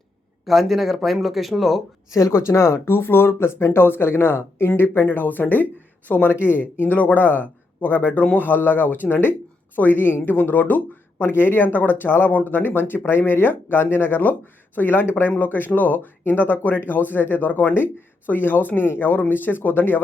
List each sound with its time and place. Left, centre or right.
0.4 s speech: centre
2.0 s speech: left
2.8 s speech: left
6.4 s speech: left